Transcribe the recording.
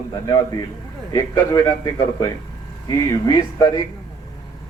धन्यवाद देईल. एकच विनंती करतोय की 20 तारीख.